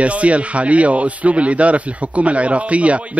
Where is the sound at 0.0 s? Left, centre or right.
Right.